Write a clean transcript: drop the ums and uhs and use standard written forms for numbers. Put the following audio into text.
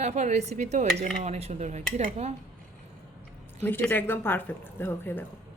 রাফার recipe তো এই জন্য অনেক সুন্দর হয়। কি রাফা? মিষ্টিটা একদম পারফেক্ট, দেখো, খেয়ে দেখো।